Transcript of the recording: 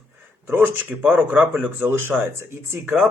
Трошечки пару крапельок залишається. І ці крапельки